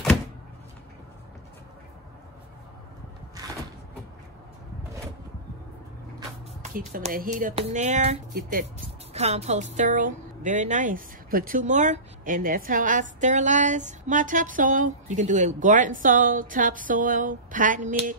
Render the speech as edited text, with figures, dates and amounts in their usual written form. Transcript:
Keep some of that heat up in there. Get that compost sterile. Very nice. Put two more, and that's how I sterilize my topsoil. You can do it with garden soil, topsoil, pot mix.